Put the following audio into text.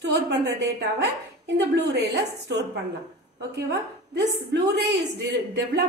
Store பண்ற டேட்டாவை இந்த ப்ளூரேல ஸ்டோர் பண்ணலாம். ஓகேவா? This Blu-ray is developed.